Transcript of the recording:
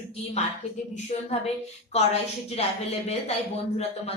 মার্কেটে ভীষণভাবে কড়াইশুটির অ্যাভেলেবেল, তাই বন্ধুরা তোমাদের।